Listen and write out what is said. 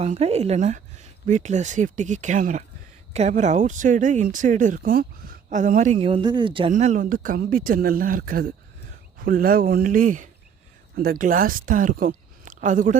வாங்க, இல்லைன்னா வீட்டில் சேஃப்டிக்கு camera out side inside இருக்கும். அது மாதிரி இங்கே வந்து ஜன்னல் வந்து கம்பி ஜன்னல்லாம் இருக்காது. ஃபுல்லாக ஒன்லி அந்த கிளாஸ் தான் இருக்கும். அது கூட.